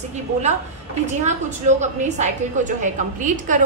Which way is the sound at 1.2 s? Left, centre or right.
Right.